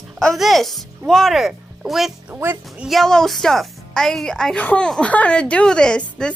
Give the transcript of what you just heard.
Of this water with yellow stuff. I don't want to do this. This.